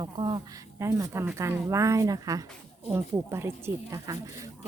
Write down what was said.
เราก็ได้มาทำการไหว้นะคะ องค์ปู่ปาริจิตนะคะ